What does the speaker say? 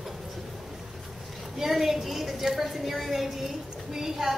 Nerium AD, the difference in Nerium AD, we have